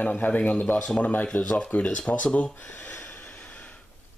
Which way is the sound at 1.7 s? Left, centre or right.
Left.